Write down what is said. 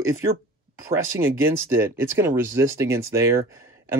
If you're pressing against it, it's going to resist against there. And